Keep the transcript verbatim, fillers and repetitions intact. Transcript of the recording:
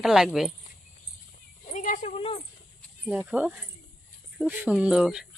লাগবে। দেখো খুব সুন্দর।